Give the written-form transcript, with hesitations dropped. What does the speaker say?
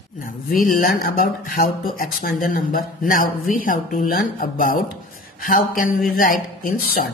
Now we learn about how to expand the number. Now we have to learn about how can we write in short.